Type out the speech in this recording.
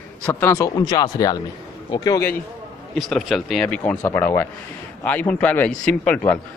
1749 रियाल में। ओके हो गया जी। इस तरफ चलते हैं, अभी कौन सा पड़ा हुआ है, आईफोन 12 है जी, सिंपल 12।